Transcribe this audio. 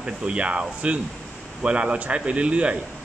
เป็นตัวยาว ซึ่ง เวลาเราใช้ไปเรื่อยๆ